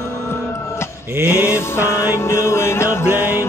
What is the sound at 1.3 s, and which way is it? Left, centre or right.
Mantra, left.